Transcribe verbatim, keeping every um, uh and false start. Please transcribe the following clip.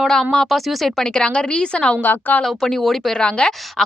அம்மா அப்பா சூசைட் பண்ணிக்கிறாங்க. ரீசன் அவங்க அக்கா லவ் பண்ணி ஓடி போயிடுறாங்க.